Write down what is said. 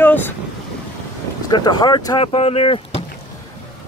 It's got the hard top on there.